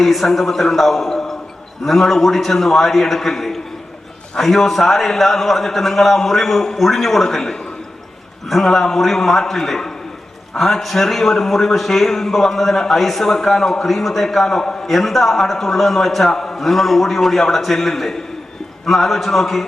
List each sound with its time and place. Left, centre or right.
0.0 s a man's voice: centre